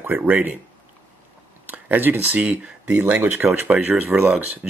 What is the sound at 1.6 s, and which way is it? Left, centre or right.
Speech, right.